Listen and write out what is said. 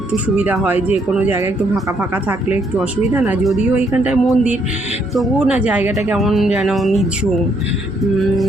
একটু সুবিধা হয়, যে কোনো জায়গায় একটু ফাঁকা ফাঁকা থাকলে একটু অসুবিধা না, যদিও এইখানটায় মন্দির, তবুও না জায়গাটা কেমন যেন নিঝুম।